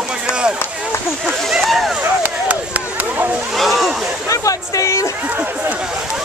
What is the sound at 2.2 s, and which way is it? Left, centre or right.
Chop, right.